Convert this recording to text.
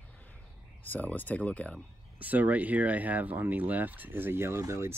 So let's take a look at them. So right here I have on the left is a yellow-bellied